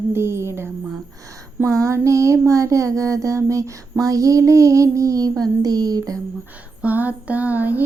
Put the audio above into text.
வந்திடமா. மானே மரகதமே மயிலே நீ வந்திடமா. வாத்தாயி.